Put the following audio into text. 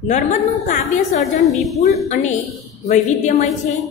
નર્મદનું કાવ્ય સર્જન વિપુલ અને વૈવિધ્યમય છે.